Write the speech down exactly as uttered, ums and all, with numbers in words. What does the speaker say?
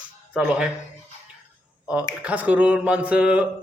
चालू आहे. अ, खास करून माणसं.